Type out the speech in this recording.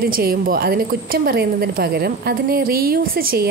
ചെയ്യുമ്പോൾ അതിനെ കുറ്റം പറയുന്നതിന് പകരം അതിനെ റീയൂസ് ചെയ്യാൻ.